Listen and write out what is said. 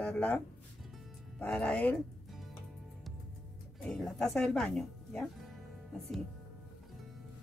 Para la taza del baño, ¿ya? Así.